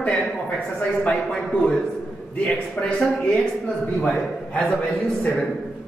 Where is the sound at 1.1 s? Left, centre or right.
Centre.